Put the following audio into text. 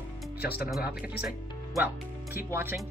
Just another applicant, you say? Well, keep watching.